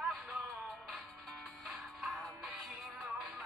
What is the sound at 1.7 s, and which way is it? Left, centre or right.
Music, centre.